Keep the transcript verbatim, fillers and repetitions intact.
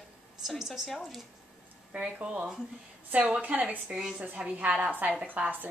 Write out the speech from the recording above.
Study sociology. Very cool. So what kind of experiences have you had outside of the classroom?